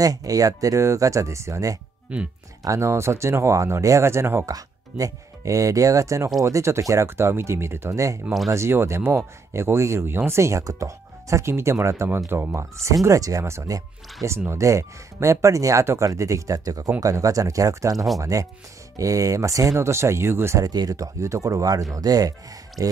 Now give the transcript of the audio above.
ね、やってるガチャですよね。うん。そっちの方は、レアガチャの方か。ね。レアガチャの方でちょっとキャラクターを見てみるとね、まあ、同じようでも、攻撃力4100と、さっき見てもらったものと、まあ、1000ぐらい違いますよね。ですので、まあ、やっぱりね、後から出てきたっていうか、今回のガチャのキャラクターの方がね、まあ、性能としては優遇されているというところはあるので、